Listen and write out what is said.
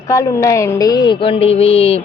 రకాలు ఉన్నాయండి. ఇగోండి ఇవి.